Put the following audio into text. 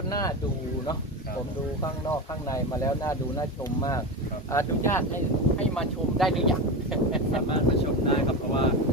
น่าดูเนาะ ครับ ผมดูข้างนอกข้างในมาแล้วน่าดูน่าชมมาก ครับ อนุญาตให้มาชมได้หรือยัง สามารถมาชมได้ครับเพราะว่า